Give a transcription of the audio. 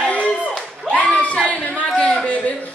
Ain't no shame in my game, baby.